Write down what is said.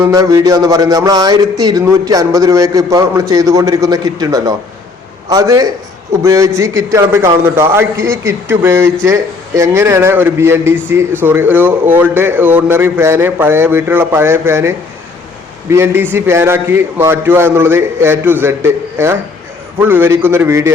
Video എന്ന് പറയുന്നത് നമ്മൾ 1250 രൂപയ്ക്ക് ഇപ്പോൾ നമ്മൾ ചെയ്തുകൊണ്ടിരിക്കുന്ന കിറ്റ് ഉണ്ടല്ലോ, അത് ഉപയോഗിച്ച് ഈ കിറ്റാണ് ഇപ്പോൾ കാണുന്നത് കേട്ടോ. ഈ കിറ്റ് ഉപയോഗിച്ച് എങ്ങനെയാണ് ഒരു BLDC, sorry, ഒരു old ordinary fan, പഴയ വീട്ടിലുള്ള പഴയ ഫാന് BLDC ഫാനാക്കി മാറ്റുക എന്നുള്ളത് A to Z full വിവരിക്കുന്നൊരു video.